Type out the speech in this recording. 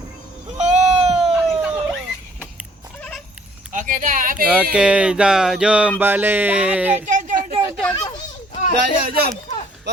Oh. Okey dah habis. Okey, dah, jom balik. Jom, jom, jom, jom, jom. Dah, jom, jom.